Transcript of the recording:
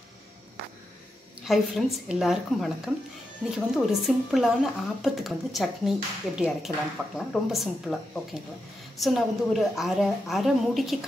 Hi friends, எல்லாருக்கும் வணக்கம். இன்றைக்கி வந்து ஒரு சிம்பிளான ஆப்பத்துக்கு வந்து சட்னி எப்படி அரைக்கலாம்னு பார்க்கலாம். ரொம்ப சிம்பிளாக, ஓகேங்களா? ஸோ நான் வந்து ஒரு அரை மூடிக்கு.